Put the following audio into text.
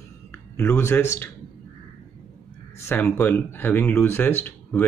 Loosest sample having loosest.